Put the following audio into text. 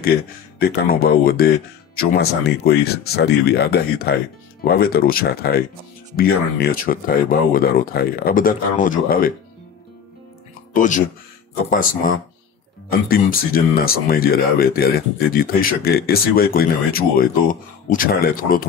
કે ટેકાનો ભાવ વધે, ચોમાસાની કોઈ સારી એવી આગાહી થાય, વાવેતર ઓછા થાય, બિયારણની અછત થાય, ભાવ વધારો થાય, આ બધા કારણો જો આવે તો જ કપાસમાં અંતિમ સિઝનના સમય જ્યારે આવે ત્યારે તેજી થઈ શકે. એ સિવાય કોઈને વેચવું હોય તો ઉછાળે થોડો.